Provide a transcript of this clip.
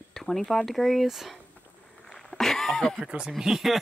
25 degrees. I've got prickles in me.